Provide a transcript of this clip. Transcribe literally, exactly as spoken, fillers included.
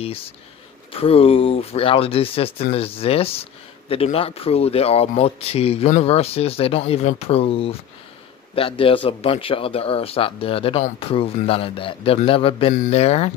Prove reality system exists. They do not prove there are multi-universes. They don't even prove that there's a bunch of other Earths out there. They don't prove none of that. They've never been there.